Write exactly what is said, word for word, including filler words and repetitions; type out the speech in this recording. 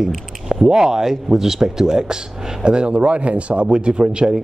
Y with respect to x, and then on the right-hand side we're differentiating.